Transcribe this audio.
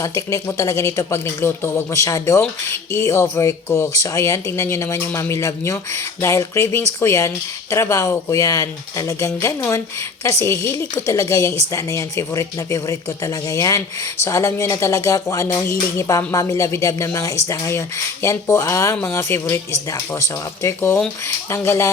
Ang technique mo talaga nito pag nagluto, huwag masyadong i-overcook. So ayan, tingnan nyo naman yung Mommy Love nyo. Dahil cravings ko yan, trabaho ko yan. Talagang ganon. Kasi hilig ko talaga yung isda na yan. Favorite na favorite ko talaga yan. So alam nyo na talaga kung ano ang hilig ni Mami Lavidab ng mga isda ngayon. Yan po ang mga favorite isda ko. So after kong tanggalan